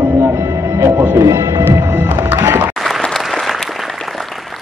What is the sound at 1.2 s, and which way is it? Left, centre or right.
Speech, right.